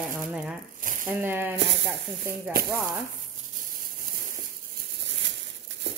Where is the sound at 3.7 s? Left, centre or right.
Right.